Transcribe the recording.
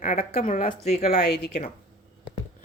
അടക്കമുള്ള സ്ത്രീകളായിരിക്കണം.